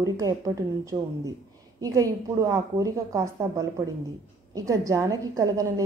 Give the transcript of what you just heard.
కోరిక ఎప్పటి నుంచో ఉంది. ఇక ఇప్పుడు ఆ కోరిక కాస్త బలపడింది. ఇక జానకి కలగనలే.